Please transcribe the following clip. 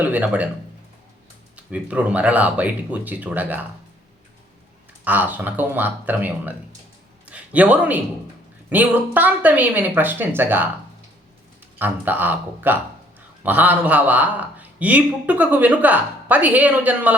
వినబడెను. విప్రుడు మరలా బయటికి వచ్చి చూడగా ఆ శునకము మాత్రమే ఉన్నది. ఎవరు నీవు? నీ వృత్తాంతమేమని ప్రశ్నించగా అంత ఆ కుక్క, మహానుభావ, ఈ పుట్టుకకు వెనుక 15 జన్మల